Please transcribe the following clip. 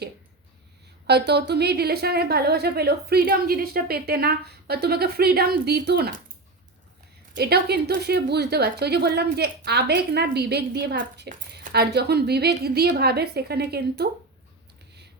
হয়তো তুমি এই রিলেশনে ভালোবাসা পেলেও ফ্রিডম জিনিসটা পেতে না, বা তোমাকে ফ্রিডম দিত না, এটাও কিন্তু সে বুঝতে পারছে। ওই যে বললাম যে আবেগ না বিবেক দিয়ে ভাবছে, আর যখন বিবেক দিয়ে ভাবে সেখানে কিন্তু।